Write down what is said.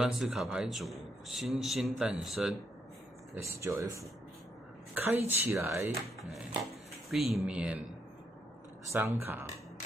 是卡牌组，新星诞生 S9F，开起来，避免伤卡。